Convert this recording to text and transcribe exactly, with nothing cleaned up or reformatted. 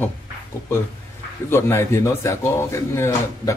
Copper. Cái ruột này thì nó sẽ có cái đặc.